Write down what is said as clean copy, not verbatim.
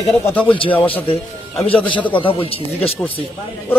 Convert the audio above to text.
এখানে কথা বলছে আমার সাথে, আমি যাদের সাথে কথা বলছি জিজ্ঞেস করছি, ওরা।